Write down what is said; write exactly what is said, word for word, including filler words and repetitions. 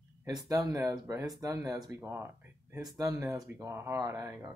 His thumbnails, bro. His thumbnails be going. His thumbnails be going hard. I ain't gonna.